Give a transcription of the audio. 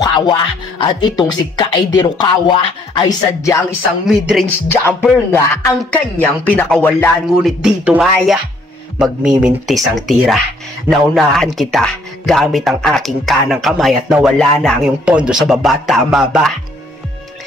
Rukawa at itong si Kaede Rukawa ay sadyang isang mid-range jumper nga ang kanyang pinakawalan, ngunit dito nga ay magmimintis ang tira. Naunahan kita gamit ang aking kanang kamay at nawala na ang iyong pondo sa baba, tama ba?